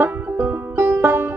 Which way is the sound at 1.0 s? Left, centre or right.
Right.